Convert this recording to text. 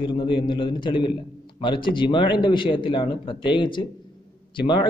തീർന്നത് എന്നുള്ളതിന് തെളിവില്ല. മറിച്ച് ജിമാഇന്റെ വിഷയത്തിലാണ്, പ്രത്യേകിച്ച് ജിമാ.